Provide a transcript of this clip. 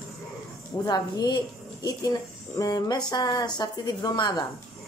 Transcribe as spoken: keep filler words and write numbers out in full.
που θα βγει ή την, μέσα σε αυτή τη βδομάδα.